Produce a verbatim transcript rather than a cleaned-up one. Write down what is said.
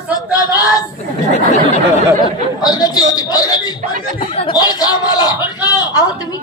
सत्यानाश. प्रगती होती, प्रगती. ओळखा आम्हाला. अहो, तुम्ही.